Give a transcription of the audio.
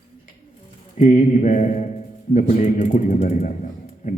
ஏன் இவ இந்த பிள்ளையை இங்கே கூட்டி வந்து வருகிறார்?